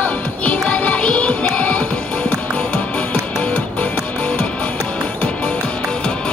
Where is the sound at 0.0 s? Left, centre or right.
Left.